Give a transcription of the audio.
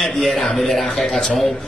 दिएर हामीले राखेका छौँ।